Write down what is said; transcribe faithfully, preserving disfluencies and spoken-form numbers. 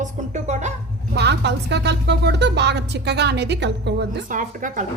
పోసుకుంటూ కూడా బాగా పలుసుగా కలుపుకోకూడదు, బాగా చిక్కగా అనేది కలుపుకోవద్దు, సాఫ్ట్గా కలుపుకోవాలి.